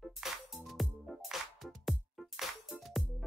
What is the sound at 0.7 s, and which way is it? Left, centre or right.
Music, centre.